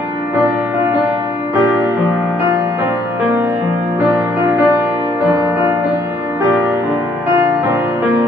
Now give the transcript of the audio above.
(no speech)